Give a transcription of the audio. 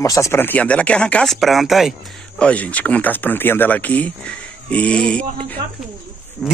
Mostrar as plantinhas dela, quer arrancar as plantas aí. Ó, gente, como tá as plantinhas dela aqui. E eu vou arrancar tudo.